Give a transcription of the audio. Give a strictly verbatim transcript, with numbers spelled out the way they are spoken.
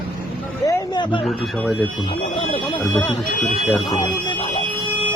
ভিডিওটি সবাই দেখুন আর বেশি বেশি করে শেয়ার করুন।